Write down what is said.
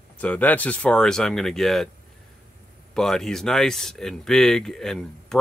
So that's as far as I'm going to get. But he's nice and big and